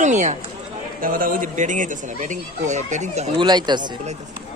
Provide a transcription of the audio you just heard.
মিয়া। দেখো ওই যে ব্যাটিং হইতাছে না, ব্যাটিং তো ফুলাইতাছে।